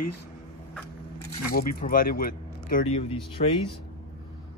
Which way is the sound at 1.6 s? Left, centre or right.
Left.